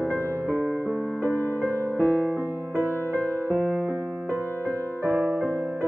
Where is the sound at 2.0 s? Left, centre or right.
Right.